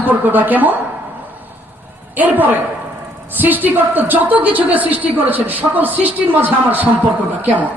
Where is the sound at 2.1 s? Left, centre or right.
Right.